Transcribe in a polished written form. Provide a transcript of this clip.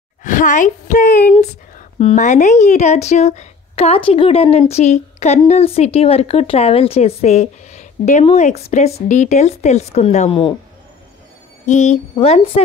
Hi friends, మన ఈరోజు కాచిగూడ నుంచి కర్నూలు సిటీ వరకు ట్రావెల్ చేసే demo express details తెలుసుకుందాము. ఈ 1.